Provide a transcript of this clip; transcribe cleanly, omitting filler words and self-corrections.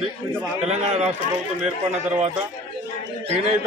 తెలంగాణ రాష్ట్ర ప్రభుత్వం ఏర్పడిన తర్వాత చేనేత.